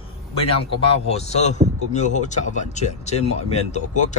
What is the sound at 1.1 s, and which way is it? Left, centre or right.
Speech, centre.